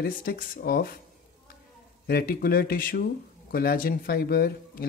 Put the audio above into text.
Characteristics of reticular tissue, collagen fiber,